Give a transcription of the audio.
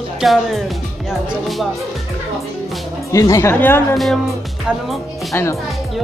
Channel. Yan, sa baba. Yun na yun. Ano yan? Ano yung, ano mo? Ano?